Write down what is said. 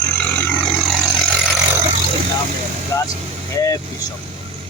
গাছ কিন্তু হেভি শক্ত।